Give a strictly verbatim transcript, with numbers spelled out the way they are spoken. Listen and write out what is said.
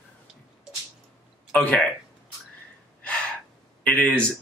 Okay. It is.